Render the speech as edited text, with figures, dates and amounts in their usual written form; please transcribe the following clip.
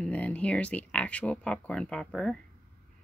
And then here's the actual popcorn popper.